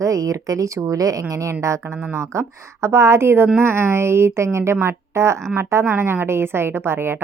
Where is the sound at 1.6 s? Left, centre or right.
Right.